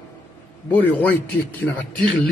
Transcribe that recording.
Boore xɔnyi ti ki naxa tixi.